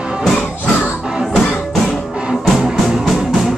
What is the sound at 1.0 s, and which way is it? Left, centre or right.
Music, centre.